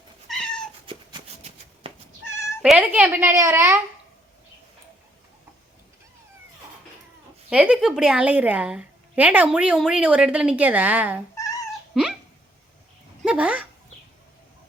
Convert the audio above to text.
இப்போ எதுக்கு என் பின்னாடியே வர? எதுக்கு இப்படி அலையிற? ஏன்டா முழி முழின்னு ஒரு இடத்துல நிற்காதா? ம், என்னப்பா?